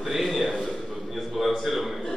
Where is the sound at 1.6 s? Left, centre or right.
Centre.